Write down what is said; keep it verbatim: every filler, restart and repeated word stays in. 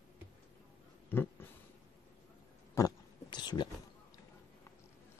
Hmm. Voilà, c'est celui-là.